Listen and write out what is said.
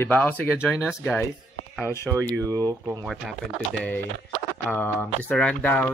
Diba? O sige, join us, guys. I'll show you kung what happened today. Just a rundown.